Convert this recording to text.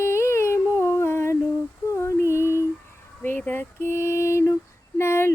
ఏమో అనుకుని వెదకేను.